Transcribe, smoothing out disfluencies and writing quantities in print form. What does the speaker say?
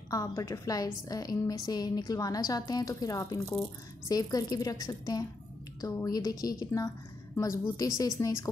आप बटरफ्लाइज इनमें से निकलवाना चाहते हैं तो फिर आप इनको सेव करके भी रख सकते हैं। तो ये देखिए कितना मज़बूती से इसने इसको।